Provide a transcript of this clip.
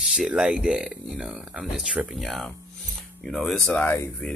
Shit like that, you know. I'm just tripping, y'all. You know, it's life.